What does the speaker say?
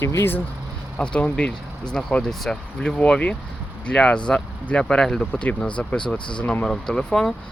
В лізинг. Автомобіль знаходиться в Львові. Для перегляду потрібно записуватися за номером телефону.